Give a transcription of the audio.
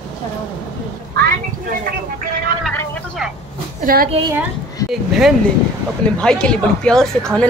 रात यही है। एक बहन ने अपने भाई के लिए बड़ी प्यार से खाना।